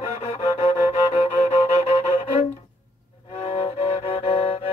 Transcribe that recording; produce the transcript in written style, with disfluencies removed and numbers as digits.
(no speech)